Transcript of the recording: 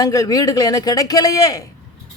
வீடுகள் எனக்கு கிடைக்கலையே.